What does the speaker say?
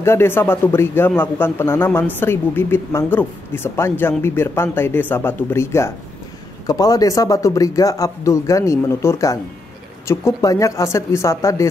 Warga Desa Batu Beriga melakukan penanaman 1.000 bibit mangrove di sepanjang bibir pantai Desa Batu Beriga. Kepala Desa Batu Beriga Abdul Ghani menuturkan, cukup banyak aset wisata.